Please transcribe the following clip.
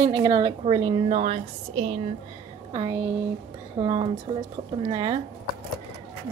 I think they're going to look really nice in a planter. Let's pop them there.